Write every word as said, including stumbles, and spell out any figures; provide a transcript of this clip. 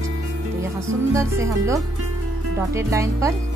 तो यहाँ सुंदर से हम लोग डॉटेड लाइन पर।